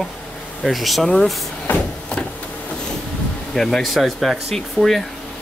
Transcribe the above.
There's your sunroof. You got a nice sized back seat for you.